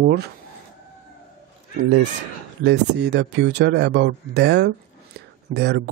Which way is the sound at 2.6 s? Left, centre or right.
Right.